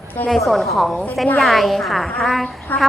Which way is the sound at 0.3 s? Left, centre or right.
Centre.